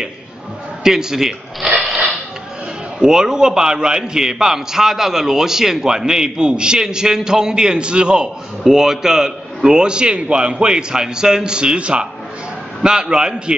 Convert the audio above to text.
电磁铁。我如果把软铁棒插到个螺线管内部，线圈通电之后，我的螺线管会产生磁场。那软铁。